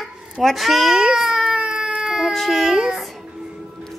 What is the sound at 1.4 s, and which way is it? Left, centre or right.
Baby cry, centre.